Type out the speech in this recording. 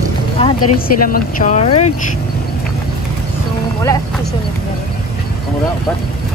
Ah, dari sila mag-charge. So, wala sa susunod na rin. Wala, upat.